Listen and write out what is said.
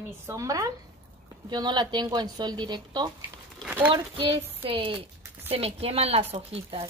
Mi sombra, yo no la tengo en sol directo porque se me queman las hojitas.